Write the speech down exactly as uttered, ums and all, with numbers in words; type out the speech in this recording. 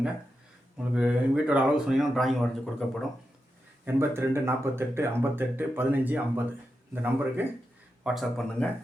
உங்களுக்கு வீட்டோட அளவு சொன்னீங்கன்னா டிராயிங் வரைஞ்சி கொடுக்கப்படும். எண்பத்தி ரெண்டு நாற்பத்தெட்டு ஐம்பத்தெட்டு பதினஞ்சு ஐம்பது இந்த நம்பருக்கு வாட்ஸ்அப் பண்ணுங்கள்.